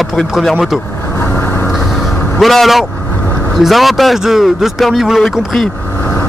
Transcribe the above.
Pour une première moto. Voilà, alors, les avantages de ce permis, vous l'aurez compris.